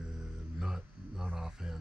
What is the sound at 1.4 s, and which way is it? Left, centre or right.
Speech, centre.